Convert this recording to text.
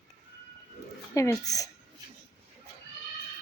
Evet.